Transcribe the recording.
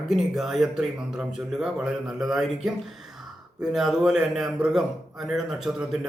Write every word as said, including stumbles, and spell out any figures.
അഗ്നി ഗായത്രി മന്ത്രം ചൊല്ലുക, വളരെ നല്ലതായിരിക്കും. പിന്നെ അതുപോലെ തന്നെ മൃഗം അനിഴ നക്ഷത്രത്തിന്റെ.